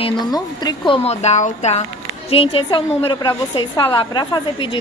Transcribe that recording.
No tricô modal, tá? Gente, esse é o número pra vocês falar, pra fazer pedido.